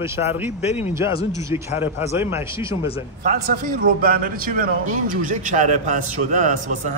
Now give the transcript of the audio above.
شرقی بریم اینجا از اون جوجه کره پزای مشتیشون بزنیم. فلسفه این رب اناری چی بنا؟ این جوجه کره پز شده است، واسه.